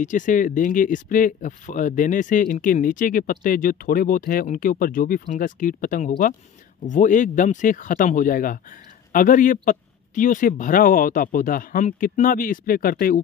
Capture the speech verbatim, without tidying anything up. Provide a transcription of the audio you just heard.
नीचे से देंगे स्प्रे देने से इनके नीचे के पत्ते जो थोड़े बहुत हैं उनके ऊपर जो भी फंगस कीट पतंग होगा वो एकदम से ख़त्म हो जाएगा। अगर ये पत्तियों से भरा हुआ होता पौधा, हम कितना भी स्प्रे करते।